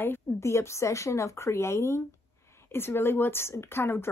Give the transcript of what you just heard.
The obsession of creating is really what's kind of